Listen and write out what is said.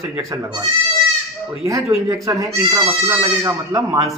Injection लगवा लें। और यह जो इंजेक्शन है इंट्रामस्कुलर लगेगा, मतलब मांस।